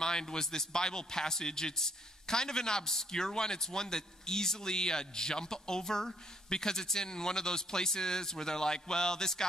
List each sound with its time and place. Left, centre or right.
0.0 s a man's voice: left